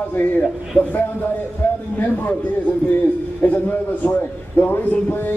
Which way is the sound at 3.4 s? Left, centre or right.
Left.